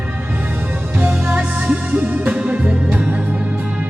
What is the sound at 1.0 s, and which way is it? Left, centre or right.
Music, right.